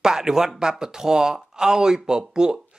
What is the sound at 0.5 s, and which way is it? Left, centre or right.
Speech, centre.